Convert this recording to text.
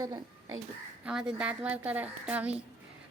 চলুন, এই যে আমাদের দাঁত বার করা টমি।